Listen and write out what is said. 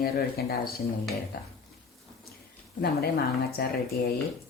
ഒഴിക്കേണ്ട ആവശ്യമൊന്നുമില്ല കേട്ടോ. നമ്മുടെ മാങ്ങാച്ചാർ റെഡിയായി.